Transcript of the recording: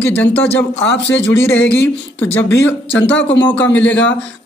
कि जनता जब आपसे जुड़ी रहेगी तो जब भी जनता को मौका मिलेगा।